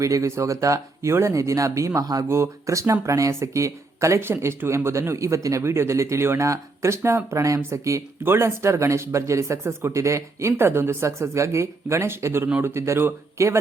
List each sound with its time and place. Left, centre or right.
0.0 s speech: right